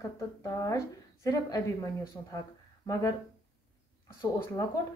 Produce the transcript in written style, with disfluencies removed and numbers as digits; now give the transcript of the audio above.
تہٕ تاج صرف ابھیمنیو سُنٛد حق۔ مگر سُہ اوس لۄکُٹ۔